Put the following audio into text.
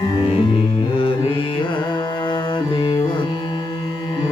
മിഴിയറിയാതെ വന്നു.